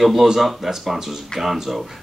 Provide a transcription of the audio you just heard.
Blows up, that sponsors Gonzo.